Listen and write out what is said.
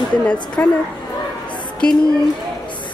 Something that's kind of skinny.